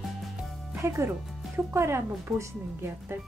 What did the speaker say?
팩으로 효과를 한번 보시는 게 어떨까요?